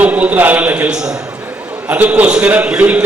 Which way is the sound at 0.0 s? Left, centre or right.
Right.